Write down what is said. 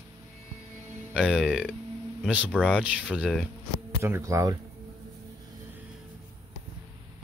A missile barrage for the Thundercloud.